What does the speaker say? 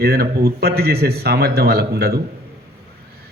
ఏదైనా ఉత్పత్తి చేసే సామర్థ్యం వాళ్ళకు ఉండదు.